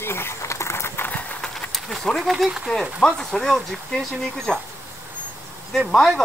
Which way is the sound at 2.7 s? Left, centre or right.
Centre.